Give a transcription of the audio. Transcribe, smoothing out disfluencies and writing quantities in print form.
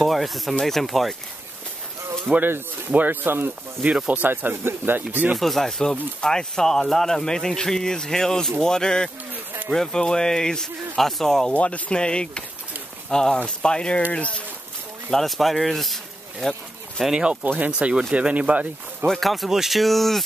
Forest, it's an amazing park. What are some beautiful sights that you've seen? Beautiful sights. Well, I saw a lot of amazing trees, hills, water, riverways. I saw a water snake, spiders, a lot of spiders. Yep. Any helpful hints that you would give anybody? Wear comfortable shoes.